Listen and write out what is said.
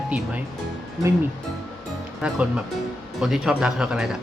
ติไหม ไม่มี ถ้าคนแบบคนที่ชอบดาร์กช็อกโกแลตอะ